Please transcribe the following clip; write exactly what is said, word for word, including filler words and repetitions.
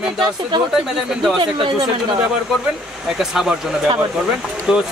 দেওয়া আছে, দুটোই মেজারমেন্ট দেওয়া আছে, একটা জুসের জন্য ব্যবহার করবেন, একটা সাবার জন্য ব্যবহার করবেন। তো।